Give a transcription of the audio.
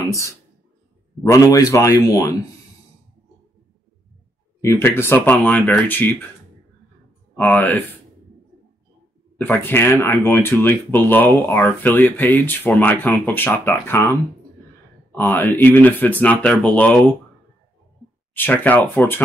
Runaways Volume 1. You can pick this up online very cheap. If I can, I'm going to link below our affiliate page for mycomicbookshop.com. And even if it's not there below, check out